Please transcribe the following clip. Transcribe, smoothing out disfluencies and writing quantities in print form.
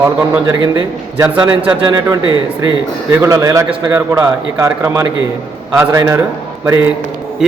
పాల్గొనడం జరిగింది. జనసేన ఇన్ఛార్జ్ అయినటువంటి శ్రీ వేగుళ్ల లీలాకృష్ణ గారు కూడా ఈ కార్యక్రమానికి హాజరైనారు. మరి ఈ